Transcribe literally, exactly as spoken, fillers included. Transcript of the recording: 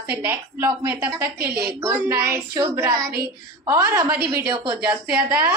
Next blog में, तब तक के लिए गुड नाइट, शुभ रात्रि। और हमारी वीडियो को ज्यादा से ज्यादा।